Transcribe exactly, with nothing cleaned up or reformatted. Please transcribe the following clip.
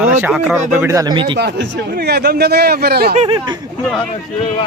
बाराशे अकरा रुपये बीट झालं मेथी. तुम्ही काय दम देता काय व्यापाऱ्याला?